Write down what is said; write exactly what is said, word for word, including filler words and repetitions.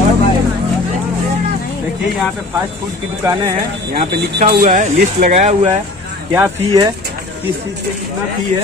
देखिए यहाँ पे फास्ट फूड की दुकानें हैं, यहाँ पे लिखा हुआ है, लिस्ट लगाया हुआ है क्या फी है, किस चीज़ के कितना फी है।